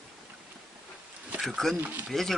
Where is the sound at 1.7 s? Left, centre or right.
Right.